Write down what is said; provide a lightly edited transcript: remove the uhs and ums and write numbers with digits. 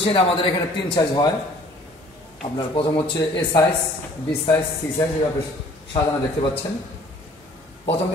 আমাদের এখানে তিন সাইজ হয়। আপনার প্রথম হচ্ছে A size, B size, C size, এভাবে সাজানো দেখতে পাচ্ছেন। প্রথম।